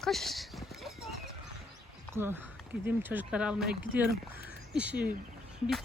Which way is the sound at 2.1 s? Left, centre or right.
Centre.